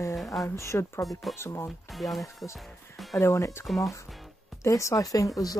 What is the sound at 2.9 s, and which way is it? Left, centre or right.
Music, centre.